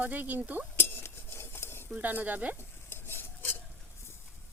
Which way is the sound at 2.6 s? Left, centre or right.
Left.